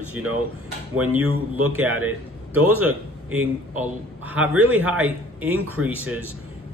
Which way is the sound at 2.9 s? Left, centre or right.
Right.